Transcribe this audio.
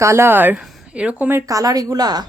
Colour, এরকমের colour এগুলা।